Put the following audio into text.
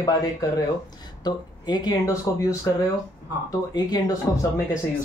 बाद एक कर रहे हो, तो एक ही एंडोस्कोप यूज कर रहे हो? हाँ। तो एक ही एंडोस्कोप सब में कैसे यूज?